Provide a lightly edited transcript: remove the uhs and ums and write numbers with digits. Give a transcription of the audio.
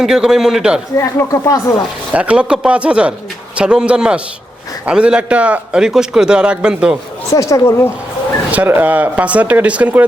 কিরকম এই monitor? 1,05,000। 1,05,000। Sir, Ramzan মাস, আমি যদি একটা রিকোয়েস্ট করি তাহলে রাখবেন তো? চেষ্টা করবো। স্যার, 5,000 টাকা ডিসকাউন্ট করে।